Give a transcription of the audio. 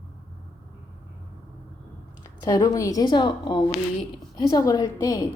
자, 여러분 이제 우리 해석을 할 때.